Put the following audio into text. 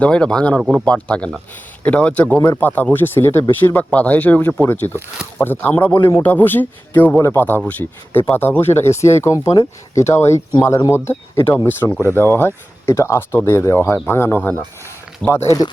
দেওয়া হয়, এটা ভাঙানোর কোনো পার্ট থাকে না। এটা হচ্ছে গমের পাতা ভুসি, সিলেটে বেশিরভাগ পাতা হিসেবে বেশি পরিচিত। অর্থাৎ আমরা বলি মোটা ভুসি, কেউ বলে পাতা ভুসি। এই পাতা ভুসি এটা এসিআই কোম্পানির, এটাও এই মালের মধ্যে এটাও মিশ্রণ করে দেওয়া হয়, এটা আস্ত দিয়ে দেওয়া হয়, ভাঙানো হয় না। বা এটা।